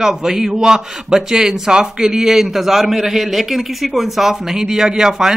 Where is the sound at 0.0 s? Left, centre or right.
Centre.